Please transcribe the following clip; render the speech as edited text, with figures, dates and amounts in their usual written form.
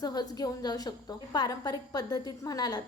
सहज घेऊन जाऊ शकतो. पारंपरिक पद्धतीत म्हणालात.